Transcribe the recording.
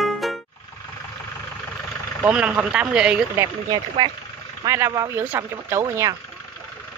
4508 GI rất đẹp luôn nha các bác. Máy đã bảo dưỡng xong cho bác chủ rồi nha.